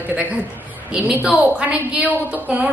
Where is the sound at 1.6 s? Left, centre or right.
Right.